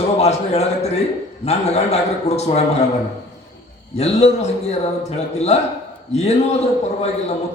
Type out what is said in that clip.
ಚಲೋ ಭಾಷಣ ಹೇಳಕತ್ತೀರಿ, ನನ್ನ ಗಂಡ ಆಗ್ರೆ ಕುಡುಕ್ ಸೊಳೆ ಮಗ ಅದಾನ. ಎಲ್ಲರೂ ಹಂಗೆ ಇರಾರ ಅಂತ ಹೇಳಕ್ಕಿಲ್ಲ, ಏನೂ ಆದ್ರೂ ಪರವಾಗಿಲ್ಲ.